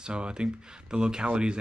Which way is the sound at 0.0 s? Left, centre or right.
Centre.